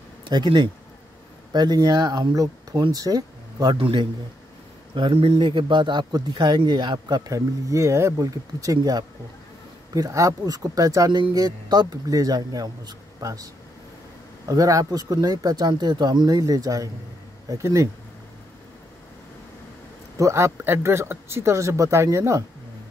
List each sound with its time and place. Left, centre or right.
0.2 s speech: right
1.5 s speech: right
3.8 s a man's voice: right
7.3 s speech: right
11.1 s speech: right
14.5 s speech: right
20.2 s speech: right